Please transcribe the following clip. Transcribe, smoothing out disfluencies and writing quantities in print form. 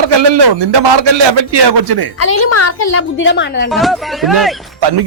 മാർക്കല്ലല്ലോ, നിന്റെ മാർക്കല്ലേ എഫക്ട് ചെയ്യാ കൊച്ചിനെ. അല്ലെങ്കിൽ മാർക്കല്ല, ബുദ്ധിയുടെ മാനദണ്ഡം. പിന്നെ തന്നിക്ക്.